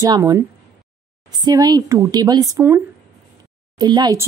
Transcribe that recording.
जामुन, सेवई 2 table spoon, इलायची।